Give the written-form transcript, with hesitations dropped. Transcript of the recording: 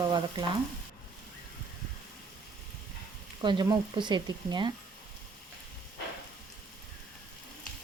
வதக்கலாம். கொஞ்சமாக உப்பு சேர்த்திக்கங்க.